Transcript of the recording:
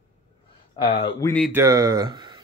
We need to.